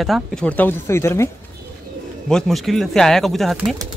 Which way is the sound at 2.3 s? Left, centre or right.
Centre.